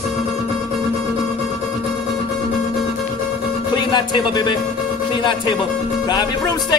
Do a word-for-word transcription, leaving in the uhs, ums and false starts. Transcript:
Clean that table, baby. Clean that table. Grab your broomstick.